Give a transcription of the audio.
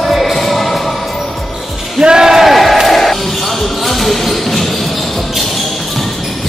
Yeah!